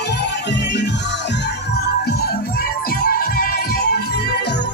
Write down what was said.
(no speech)